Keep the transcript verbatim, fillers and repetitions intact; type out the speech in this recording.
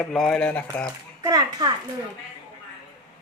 ยบร้อยแล้วนะครับ กระดาษขาดเลย